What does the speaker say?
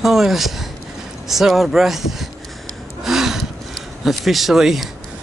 Oh my gosh, so out of breath. Officially.